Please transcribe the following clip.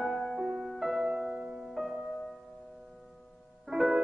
(no speech)